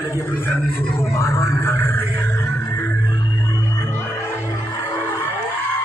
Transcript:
लगी अपनी family photo को बार बार मिटान कर रही है।